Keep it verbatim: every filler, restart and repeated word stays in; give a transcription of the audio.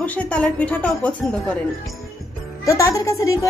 অবশ্যই তালের পিঠাটাও পছন্দ করেন। তো তাদের কাছে রিকোয়েস্ট।